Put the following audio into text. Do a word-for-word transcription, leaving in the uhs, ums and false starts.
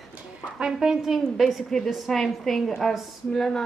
I'm painting basically the same thing as Milena.